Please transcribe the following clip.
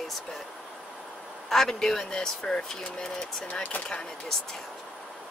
But I've been doing this for a few minutes and I can kind of just tell.